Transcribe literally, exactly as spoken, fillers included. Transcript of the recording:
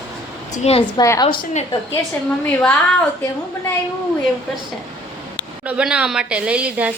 જીયાંશભાઈ આવશે ને તો કહેશે, મમ્મી વાવ, તે હું બનાવ્યું, એમ કરશે. બનાવવા માટે લઈ લીધા.